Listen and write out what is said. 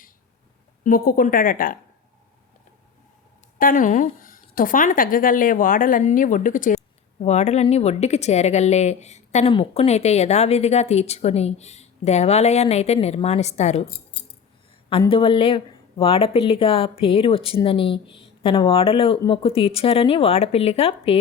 మొక్కుకుంటాడట. తను తుఫాను తగ్గగల్లే ఓడలన్నీ ఒడ్డుకు చేరగల్లే తన మొక్కునైతే యథావిధిగా తీర్చుకొని దేవాలయాన్ని అయితే నిర్మాణిస్తారు. అందువల్లే వాడపల్లిగా పేరు వచ్చిందని, తన ఓడలు మొక్కు తీర్చారని వాడపల్లిగా పేరు.